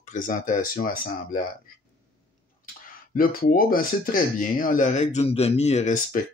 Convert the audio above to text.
Présentation, assemblage. Le poids, ben, c'est très bien, hein, la règle d'une demi est respectée.